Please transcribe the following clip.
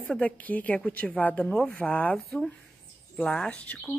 Essa daqui que é cultivada no vaso plástico.